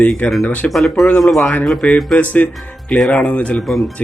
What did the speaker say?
ഉപയോഗിക്കാറുണ്ട്. പക്ഷേ പലപ്പോഴും നമ്മൾ വാഹനങ്ങൾ പേപ്പേഴ്സ് ക്ലിയർ ആണോന്ന് ചിലപ്പം.